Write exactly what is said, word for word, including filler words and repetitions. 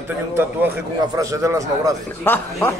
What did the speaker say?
Teño un tatuaje cunha frase delas no brazo.